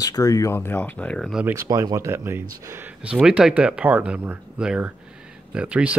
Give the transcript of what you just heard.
Screw you on the alternator. And let me explain what that means. So we take that part number there, that